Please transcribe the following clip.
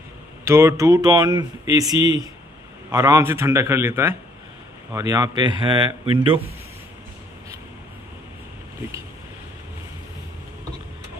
तो 2 ton AC आराम से ठंडा कर लेता है। और यहाँ पे है विंडो, देखिए।